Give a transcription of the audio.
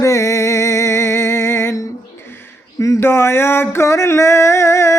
দয়া করলে।